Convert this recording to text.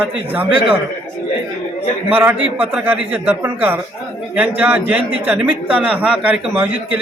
शास्त्री जांभेकर, मराठी पत्रकारितेचे दर्पणकार, यांच्या जयंतीच्या निमित्तानं हा कार्यक्रम आयोजित केले.